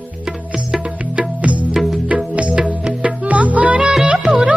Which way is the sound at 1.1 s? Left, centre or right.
Right.